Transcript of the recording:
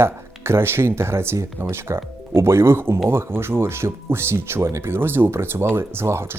Кращої інтеграції новачка. У бойових умовах важливо, щоб усі члени підрозділу працювали злагоджено.